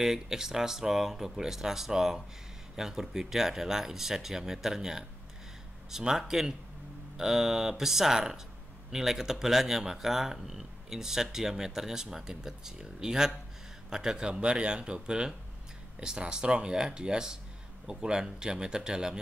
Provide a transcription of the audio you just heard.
Extra strong, double extra strong. Yang berbeda adalah inside diameternya. Semakin besar nilai ketebalannya, maka inside diameternya semakin kecil. Lihat pada gambar yang double extra strong ya, dia ukuran diameter dalamnya.